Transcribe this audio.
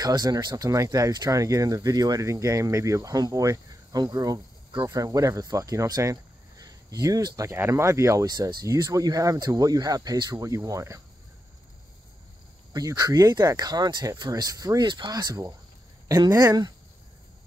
Cousin or something like that who's trying to get in the video editing game, maybe a homeboy, homegirl, girlfriend, whatever the fuck, you know what I'm saying? Use, like Adam Ivey always says, use what you have until what you have pays for what you want. But you create that content for as free as possible. And then